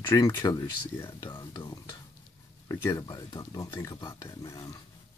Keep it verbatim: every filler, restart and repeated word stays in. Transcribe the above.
Dream Killers. Yeah, dog, don't forget about it. Don't don't think about that, man.